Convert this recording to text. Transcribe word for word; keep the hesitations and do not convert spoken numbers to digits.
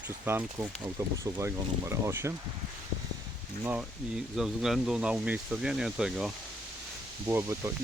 Przystanku autobusowego numer osiem. No i ze względu na umiejscowienie tego byłoby to.